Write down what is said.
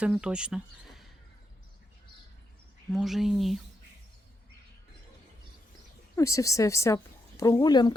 Це не точно. Може, і ні. Ось і все, вся прогулянка.